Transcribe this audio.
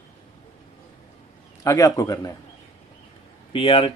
आगे आपको करना है।